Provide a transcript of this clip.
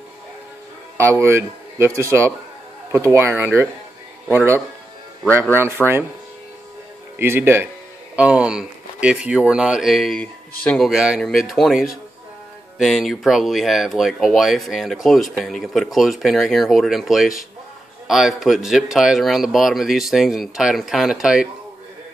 I would lift this up, put the wire under it, run it up, wrap it around the frame. Easy day. If you're not a single guy in your mid-20s, then you probably have like a wife and a clothespin. You can put a clothespin right here and hold it in place. I've put zip ties around the bottom of these things and tied them kind of tight.